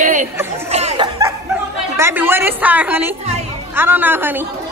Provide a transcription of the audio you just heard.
Baby, what is tire, honey? I don't know, honey.